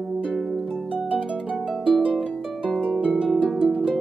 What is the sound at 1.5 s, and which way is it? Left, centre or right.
Harp, centre.